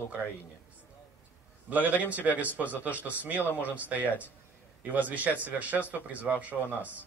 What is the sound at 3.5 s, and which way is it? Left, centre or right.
Speech, left.